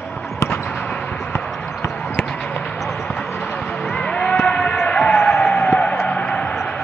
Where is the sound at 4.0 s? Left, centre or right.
Left.